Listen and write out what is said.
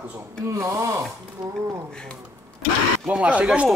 Cuzão. Não. Vamos lá, chega de